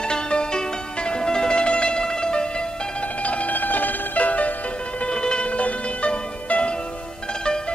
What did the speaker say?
(no speech)